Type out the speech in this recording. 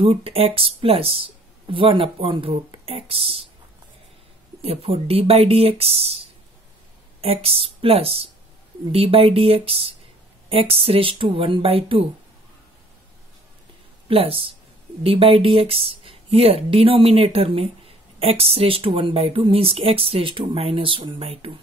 Root x plus 1 upon root x. Therefore d by dx x plus d by dx x raised to 1 by 2 plus d by dx. Here denominator में x raised to 1 by 2 means x raised to minus 1 by 2.